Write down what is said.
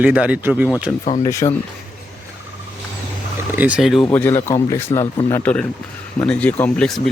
দারিদ্র বিমোচন ফাউন্ডেশন। এই সাইডে উপজেলা কমপ্লেক্স লালপুর নাটোরের, মানে যে কমপ্লেক্স।